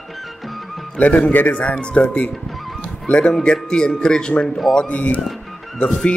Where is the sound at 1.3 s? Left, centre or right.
Left.